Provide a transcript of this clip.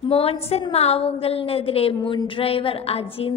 മോൻസൺ മാവുങ്കലിനെതിരെ മുൻ ഡ്രൈവർ അജി.